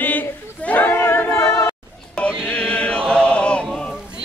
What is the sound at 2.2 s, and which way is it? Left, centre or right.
Music, centre.